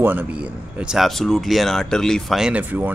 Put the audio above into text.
want to be in. It's absolutely and utterly fine if you want.